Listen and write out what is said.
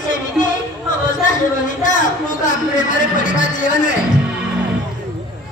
ସେମିତି ଅବସ୍ଥା ହେବନି ତ? ମୁଁ ପ୍ରେମରେ ପଡ଼ିବା ଝିଅ ନୁହେଁ।